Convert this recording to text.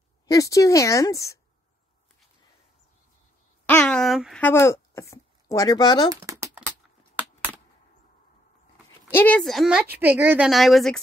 Here's two hands. How about water bottle? It is much bigger than I was expecting.